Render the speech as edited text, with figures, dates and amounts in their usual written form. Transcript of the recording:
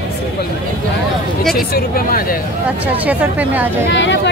Simple में 600 रुपये में आ जाएगा। अच्छा, 600 रुपये में आ जाएगा।